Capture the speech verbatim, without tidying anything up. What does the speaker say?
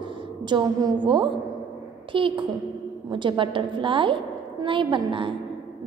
जो हूँ वो ठीक हूँ, मुझे बटरफ्लाई नहीं बनना है।